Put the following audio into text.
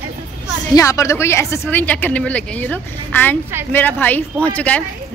यहाँ पर देखो ये SSC क्या करने में लगे हैं ये लोग। एंड मेरा भाई पहुँच चुका है।